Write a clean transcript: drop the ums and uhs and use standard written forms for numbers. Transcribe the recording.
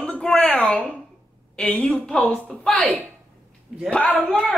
The ground and you supposed to fight. Yeah. Bottom line.